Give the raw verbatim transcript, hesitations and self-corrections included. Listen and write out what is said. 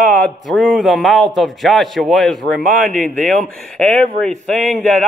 God, through the mouth of Joshua, is reminding them everything that